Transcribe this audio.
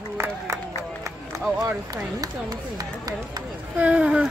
Whoever you are. Oh, artist paint. He's on the team. Okay, that's good.